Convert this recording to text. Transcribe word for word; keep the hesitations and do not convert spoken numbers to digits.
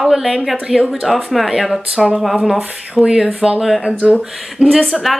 Alle lijm gaat er heel goed af, maar ja, dat zal er wel vanaf groeien, vallen en zo. Dus dat laat